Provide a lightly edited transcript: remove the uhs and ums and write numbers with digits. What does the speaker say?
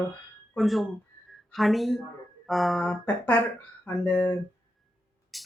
கொஞ்சம் honey, pepper and.